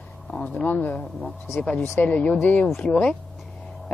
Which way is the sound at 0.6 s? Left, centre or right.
Left.